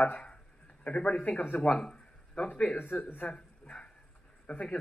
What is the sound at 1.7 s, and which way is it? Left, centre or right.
Speech, left.